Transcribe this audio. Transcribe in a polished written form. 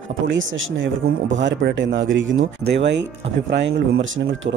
അപ്പോൾ ഈ സെഷൻ ഏവർക്കും ഉപകാരപ്പെടട്ടെ എന്ന് ആഗ്രഹിക്കുന്നു. ദയവായി അഭിപ്രായങ്ങൾ, വിമർശനങ്ങൾ തുറന്ന്